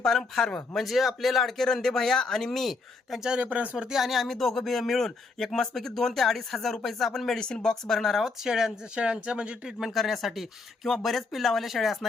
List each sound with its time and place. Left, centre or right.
0.0 s speech: centre
0.8 s speech: centre
3.4 s speech: right
3.9 s speech: centre
7.3 s speech: centre
8.4 s speech: centre
9.0 s speech: right
9.9 s speech: centre